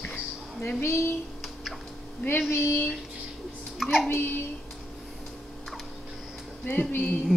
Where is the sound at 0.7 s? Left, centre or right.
Left.